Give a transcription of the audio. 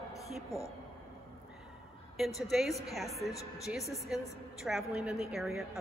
People. In today's passage, Jesus is traveling in the area